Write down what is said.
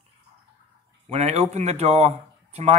When I opened the door, to my